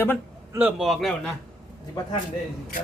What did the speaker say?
มันเริ่มออกแล้วนะสิบ่ทันได้สิ